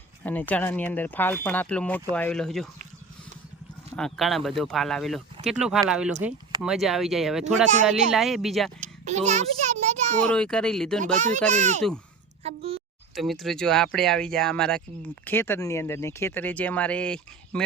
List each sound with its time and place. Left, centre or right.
0.2 s speech: centre
3.9 s speech: centre
7.5 s speech: right
8.1 s speech: centre
8.8 s a sound: right
10.2 s speech: centre
11.4 s a child's voice: right
13.1 s speech: centre